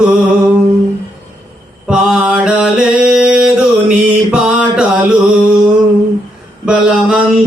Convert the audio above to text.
పాడలేదు నీ పాటలు బలమంత.